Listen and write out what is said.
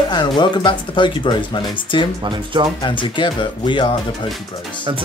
And welcome back to the PokeBros. My name's Tim. My name's John. And together we are the PokeBros. And